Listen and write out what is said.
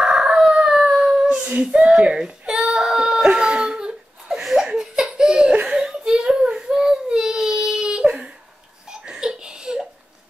She's scared. Little fuzzy.